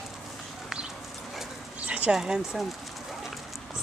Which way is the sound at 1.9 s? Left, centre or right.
Centre.